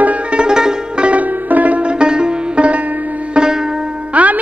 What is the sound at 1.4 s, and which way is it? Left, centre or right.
Music, right.